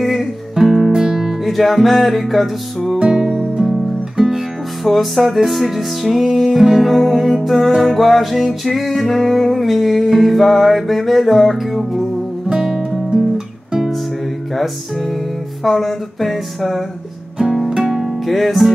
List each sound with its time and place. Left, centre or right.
0.0 s music: centre
1.4 s music: centre
3.0 s music: right
4.8 s music: centre
12.4 s music: centre
15.6 s music: centre
17.4 s music: centre
18.2 s music: centre